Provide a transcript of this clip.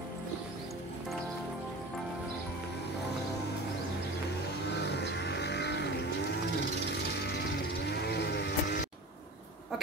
(no speech)